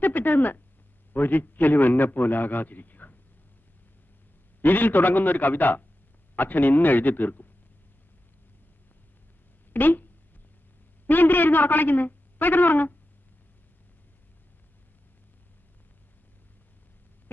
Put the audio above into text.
ഇഷ്ടപ്പെട്ടതെന്ന്. ഒരിക്കലും എന്നെ പോലാകാതിരിക്കുക. ഇതിൽ തുടങ്ങുന്ന ഒരു കവിത അച്ഛൻ ഇന്ന് എഴുതി തീർക്കും. എടീ, നീ എന്തിനായിരുന്നു ഉറക്കളയ്ക്കുന്നത്? പോയി കിടന്നുറങ്ങ്.